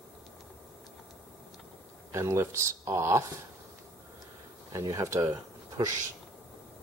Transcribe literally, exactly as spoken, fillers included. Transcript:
and lifts off, and you have to push.